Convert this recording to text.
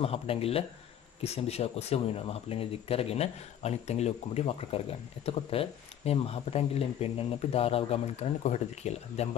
මහපට ඇඟිල්ල කිසියම් දිශාවක් ඔස්සේ යොමු වෙනවා. මහපට ඇඟිල්ල දික් කරගෙන අනිත් ඇඟිල්ල ඔක්කොම ටික වක්‍ර කරගන්න. එතකොට මේ මහපට ඇඟිල්ලෙන් පෙන්වන්නේ අපි ධාරාව ගමන් කරන්නේ කොහෙටද කියලා. දැන්.